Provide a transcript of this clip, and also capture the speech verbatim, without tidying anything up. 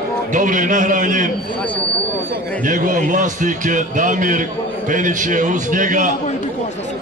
Dobro je nahranjen. Njegov vlasnik Damir Penić je uz njega.